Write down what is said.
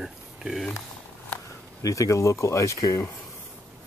Dude. What do you think of local ice cream?